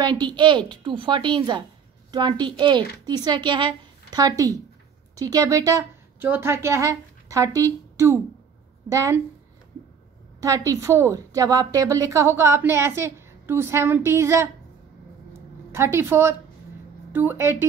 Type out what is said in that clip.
28, 2 14 28। तीसरा क्या है? 30, ठीक है बेटा। चौथा क्या है? 32, then 34। जब आप टेबल लिखा होगा आपने ऐसे 2 70 34, 2 80।